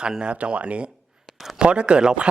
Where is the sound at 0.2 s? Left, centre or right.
Right.